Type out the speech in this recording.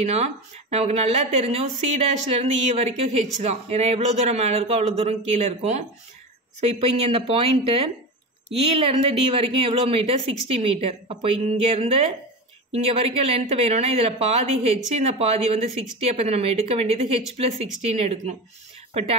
அப்படின்னா நமக்கு நல்லா தெரிஞ்சும் சி டேஷ்லேருந்து இ வரைக்கும் ஹெச் தான். ஏன்னா எவ்வளோ தூரம் மேலே இருக்கோ அவ்வளோ தூரம் கீழே இருக்கும். ஸோ இப்போ இங்கே இந்த பாயிண்ட்டு இலேருந்து டி வரைக்கும் எவ்வளோ மீட்டர்? 60 மீட்டர். அப்போ இங்கேருந்து இங்கே வரைக்கும் லென்த்து வேணும்னா இதில் பாதி ஹெச், இந்த பாதி வந்து 60. அப்போ இதை நம்ம எடுக்க வேண்டியது ஹெச் ப்ளஸ் 60ன்னு எடுக்கணும். இப்போ.